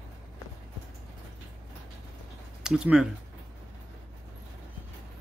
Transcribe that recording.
What's the matter?